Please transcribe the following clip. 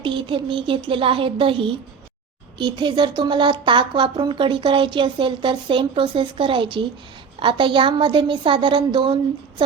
इथे मी घेतलेलं आहे दही. इथे जर तुम्हाला ताक वापरून कढी करायची असेल तर सेम प्रोसेस करायची. आता यामध्ये मी साधारण 2